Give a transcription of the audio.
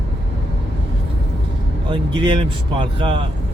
Alın girelim şu parka.